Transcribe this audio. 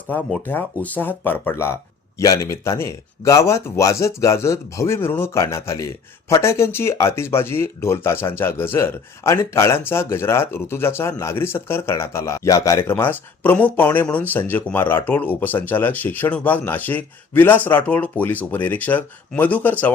मोठ्या उत्साहात पार पडला. या निमित्ताने गावात वाजत गाजत भव्य मिरवणूक काढण्यात आली. फटाक्यांची आतिषबाजी, ढोल ताशांचा गजर आणि टाळ्यांचा गजरात ऋतुजाचा नागरी सत्कार करण्यात आला. या कार्यक्रमास प्रमुख पाहुणे म्हणून संजय कुमार राठोड, उपसंचालक, शिक्षण विभाग, नाशिक, विलास राठोड, पोलीस उपनिरीक्षक, मधुकर चव्हाण.